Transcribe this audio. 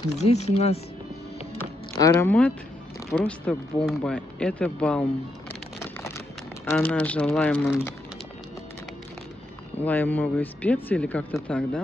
Здесь у нас аромат просто бомба. Это балм. Она же лаймон. Лаймовые специи или как-то так, да?